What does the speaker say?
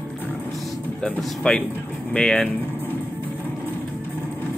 Then this fight may end.